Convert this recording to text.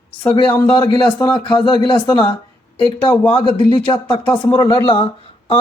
सगळे आमदार गेले असताना, खासदार गेले असताना एकटा वाघ दिल्लीच्या तख्तासमोर लढला.